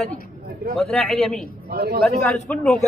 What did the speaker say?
وذراعي اليمين بني فارس كلهم.